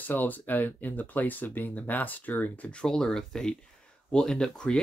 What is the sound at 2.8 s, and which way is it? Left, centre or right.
Speech, centre.